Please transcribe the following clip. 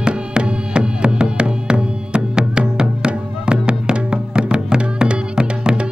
(no speech)